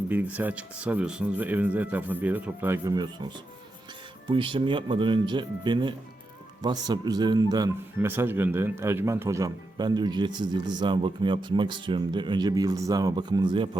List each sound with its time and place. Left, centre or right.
0.1 s speech: centre